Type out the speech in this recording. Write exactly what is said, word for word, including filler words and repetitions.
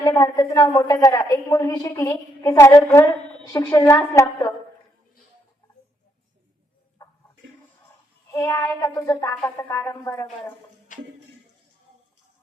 आपल्या भारताचं नाव मोठं करा. एक मुलगी शिकली की सारं घर शिक्षणास लागतं. हे आहे का तुझं तापाचं कारण? बरं बरं.